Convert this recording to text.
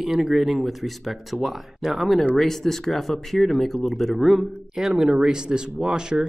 Integrating with respect to y. Now I'm going to erase this graph up here to make a little bit of room, and I'm going to erase this washer.